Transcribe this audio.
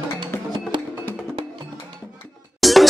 (no speech)